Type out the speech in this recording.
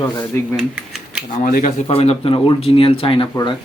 সহকারে দেখবেন। কারণ আমাদের কাছে পাবেন আপনারা original China product.